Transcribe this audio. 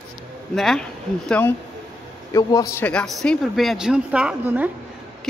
né? Então, eu gosto de chegar sempre bem adiantado, né?